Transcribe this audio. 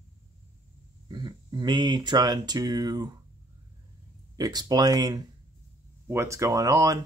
Me trying to explain what's going on.